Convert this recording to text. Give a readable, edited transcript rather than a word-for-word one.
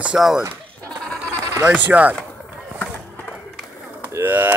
Solid. Nice shot. Yeah.